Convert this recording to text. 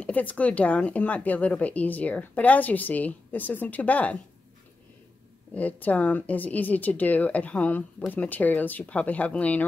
If it's glued down, it might be a little bit easier. But as you see, this isn't too bad. It is easy to do at home with materials you probably have laying